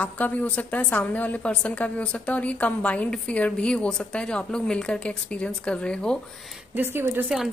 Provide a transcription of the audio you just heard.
आपका भी हो सकता है, सामने वाले पर्सन का भी हो सकता है, और ये कंबाइंड फियर भी हो सकता है जो आप लोग मिलकर के एक्सपीरियंस कर रहे हो, जिसकी वजह से।